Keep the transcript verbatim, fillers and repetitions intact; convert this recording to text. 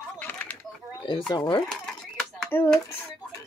Does that work? It works.